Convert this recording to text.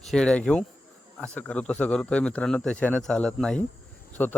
शेळ्या घेऊ, असं करू, तसं करू. तर मित्रांनो, त्याच्यानं चालत नाही. स्वतः.